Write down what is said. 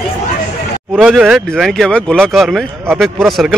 पूरा जो है डिज़ाइन किया हुआ है गोलाकार में, आप एक पूरा सर्कल।